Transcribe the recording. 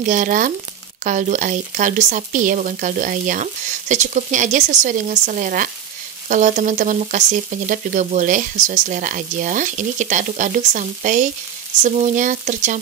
Garam, kaldu sapi ya, bukan kaldu ayam. Secukupnya aja sesuai dengan selera. Kalau teman-teman mau kasih penyedap juga boleh, sesuai selera aja. Ini kita aduk-aduk sampai semuanya tercampur.